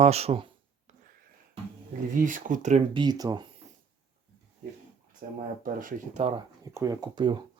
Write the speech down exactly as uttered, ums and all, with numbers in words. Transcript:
Нашу львівську трембіту. Це моя перша гітара, яку я купив.